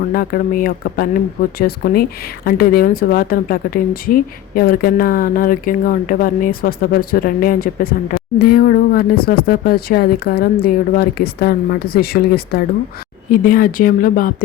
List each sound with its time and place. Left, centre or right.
0.1 s speech: left